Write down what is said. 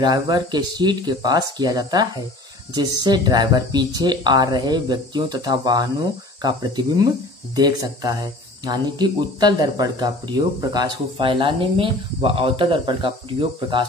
Driver के seat के पास किया जाता है, जिससे ड्राइवर पीछे आ रहे व्यक्तियों तथा वाहनों का प्रतिबिंब देख सकता है। यानी कि उत्तल दर्पण का प्रयोग प्रकाश को फैलाने में व अवतल दर्पण का प्रयोग प्रकाश।